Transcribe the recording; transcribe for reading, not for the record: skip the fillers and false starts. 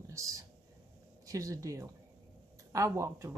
Here's the deal. I walked